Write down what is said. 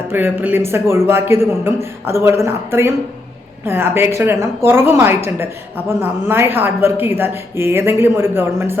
പ്രിലിംസൊക്കെ ഒഴിവാക്കിയത് കൊണ്ടും അതുപോലെ തന്നെ അത്രയും അപേക്ഷയുടെ എണ്ണം കുറവുമായിട്ടുണ്ട്. അപ്പോൾ നന്നായി ഹാർഡ് വർക്ക് ചെയ്താൽ ഏതെങ്കിലും ഒരു ഗവൺമെൻറ്